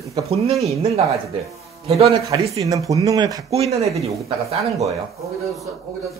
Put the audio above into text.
그러니까 본능이 있는 강아지들, 대변을 가릴 수 있는 본능을 갖고 있는 애들이 여기다가 싸는 거예요. 거기다.